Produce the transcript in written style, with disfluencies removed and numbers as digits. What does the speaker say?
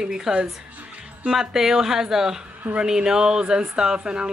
Because Mateo has a runny nose and stuff, and I'm